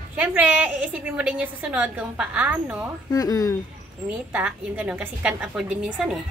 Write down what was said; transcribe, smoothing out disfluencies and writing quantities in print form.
Siyempre, iisipin mo din yung susunod kung paano kumita, yung ganun. Kasi can't afford din minsan eh.